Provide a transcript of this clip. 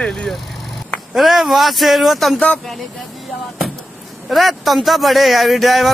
ले लिया। अरे वाह शेर, वो तुम तो, अरे तुम तो बड़े हैवी ड्राइवर।